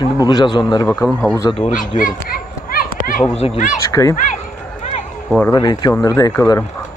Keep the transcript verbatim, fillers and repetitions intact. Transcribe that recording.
Şimdi bulacağız onları bakalım. Havuza doğru gidiyorum. Bir havuza girip çıkayım. Bu arada belki onları da yakalarım.